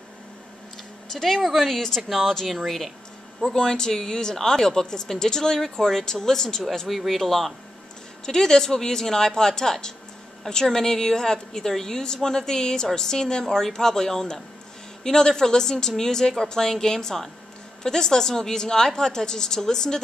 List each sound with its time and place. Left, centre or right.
1.1 s speech: centre
2.0 s speech: centre
2.2 s speech: centre
3.4 s speech: centre
8.3 s speech: centre